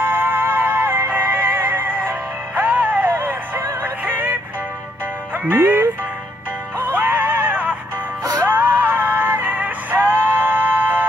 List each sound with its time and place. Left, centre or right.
0.0 s music: right
3.2 s music: right
5.5 s music: right
6.8 s a sound: right
8.4 s music: right